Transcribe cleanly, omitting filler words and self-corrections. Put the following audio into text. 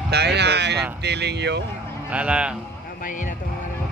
Tayo na, I'm telling you. Ala. May ina to.